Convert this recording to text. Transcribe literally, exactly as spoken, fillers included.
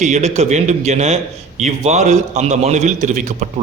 எடுக்க வேண்டும் என இவ்வாறு அந்த மனுவில் தெரிவிக்கப்பட்டுள்ளது.